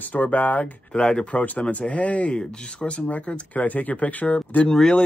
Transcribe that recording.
store bag, that I'd approach them and say, hey, did you score some records? Could I take your picture? Didn't really.